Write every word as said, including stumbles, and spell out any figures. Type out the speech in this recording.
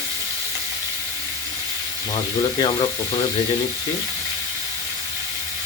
মাছগুলোকে আমরা প্রথমে ভেজে নিচ্ছি।